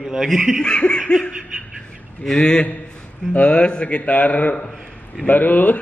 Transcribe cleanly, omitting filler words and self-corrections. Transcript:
Lagi. Ini sekitar baru.